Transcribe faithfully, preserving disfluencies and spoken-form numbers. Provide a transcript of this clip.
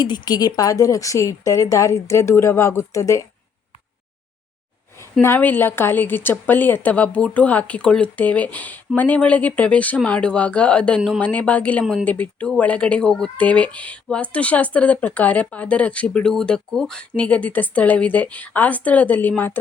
ದಿಕ್ಕಿಗೆ ಪಾದರಕ್ಷೆ ಇಟ್ಟರೆ ದಾರಿದ್ರ್ಯ ದೂರವಾಗುತ್ತದೆ. ನಾವೆಲ್ಲ ಕಾಲಿಗೆ ಚಪ್ಪಲಿ ಅಥವಾ ಬೂಟು ಹಾಕಿಕೊಳ್ಳುತ್ತೇವೆ. ಮನೆ ಒಳಗೆ ಪ್ರವೇಶ ಮಾಡುವಾಗ ಅದನ್ನು ಮನೆ ಬಾಗಿಲ ಮುಂದೆ ಬಿಟ್ಟು ಒಳಗಡೆ ಹೋಗುತ್ತೇವೆ. ವಾಸ್ತುಶಾಸ್ತ್ರದ ಪ್ರಕಾರ ಪಾದರಕ್ಷೆ ಬಿಡುವುದಕ್ಕೂ ನಿಗದಿತ ಸ್ಥಳವಿದೆ. ಆ ಸ್ಥಳದಲ್ಲಿ ಮಾತ್ರ.